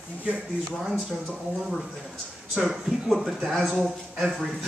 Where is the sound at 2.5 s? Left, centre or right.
Centre.